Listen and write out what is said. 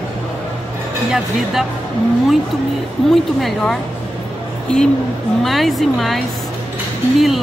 E a vida muito, muito melhor e mais e mais.